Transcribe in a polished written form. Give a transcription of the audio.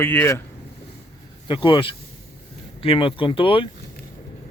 Є також клімат-контроль.